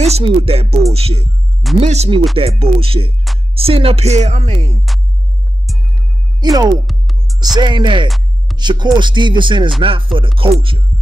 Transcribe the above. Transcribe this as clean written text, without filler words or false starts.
Miss me with that bullshit. Miss me with that bullshit. Sitting up here, I mean, you know, saying that Shakur Stevenson is not for the culture.